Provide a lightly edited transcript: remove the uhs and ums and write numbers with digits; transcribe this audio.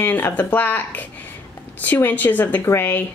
Of the black, 2 inches of the gray,